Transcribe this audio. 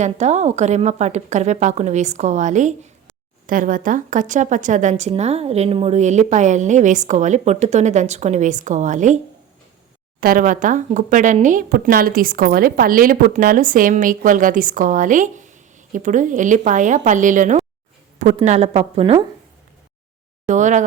అంతా ఒక రెమ్మపాటి కరివేపాకును వేసుకోవాలి. తర్వాత కచ్చా పచ్చా దంచిన 2-3 ఎల్లిపాయల్ని వేసుకోవాలి. పొట్టుతోనే దంచుకొని వేసుకోవాలి. తర్వాత గుప్పెడన్ని పుట్నాలు తీసుకోవాలి. పల్లీలు పుట్నాలు సేమ్ ఈక్వల్గా తీసుకోవాలి. ఇప్పుడు ఎల్లిపాయ పల్లీలను పుట్నాల పప్పును దోరగా.